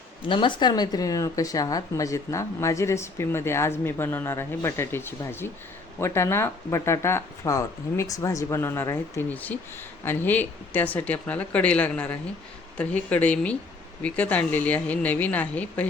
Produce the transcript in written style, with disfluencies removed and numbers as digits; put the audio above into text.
नमस्कार मैत्रिणींनो, कसे आहात? मजेत ना? माझी रेसिपीमध्ये आज मी बनवणार आहे बटाट्याची भाजी. वटाणा, बटाटा, फ्लॉवर हे मिक्स भाजी बनवणार आहे तिन्हीची. आणि हे त्यासाठी आपल्याला कढई लागणार आहे. तर हे कढई मी विकत आणलेली आहे, नवीन आहे.